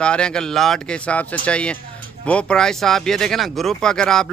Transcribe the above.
रहे हैं, अगर लाट के हिसाब से चाहिए वो प्राइस आप ये देखें ना, ग्रुप अगर आप।